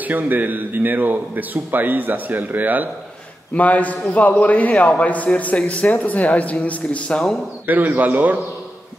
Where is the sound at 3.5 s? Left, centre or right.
Left.